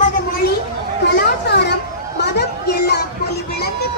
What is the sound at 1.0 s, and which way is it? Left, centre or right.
Children playing, left.